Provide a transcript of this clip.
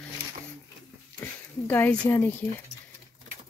Guys यहाँ देखिए।